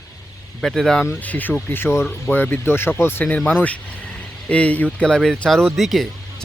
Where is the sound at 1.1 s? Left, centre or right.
Left.